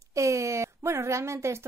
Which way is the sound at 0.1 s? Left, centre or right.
Right.